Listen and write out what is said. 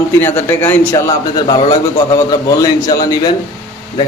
3000 টাকা। ইনশাল্লাহ আপনাদের ভালো লাগবে, কথাবার্তা বললে ইনশাল্লাহ নিবেন।